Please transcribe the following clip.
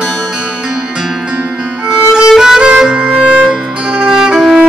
(no speech)